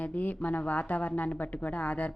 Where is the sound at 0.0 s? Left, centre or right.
Left.